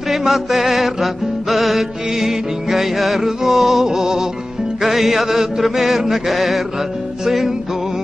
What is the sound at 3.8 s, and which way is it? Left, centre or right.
Music, centre.